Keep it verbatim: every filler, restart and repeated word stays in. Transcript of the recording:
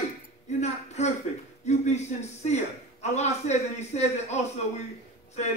You're not perfect. You be sincere. Allah says, and he says it also, we said.